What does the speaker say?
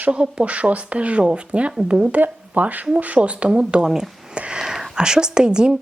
1 по 6 жовтня буде в вашому шостому домі. А шостий дім.